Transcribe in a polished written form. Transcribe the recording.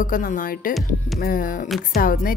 ഒക്കെ നന്നായിട്ട് മിക്സ് ആവുന്ന.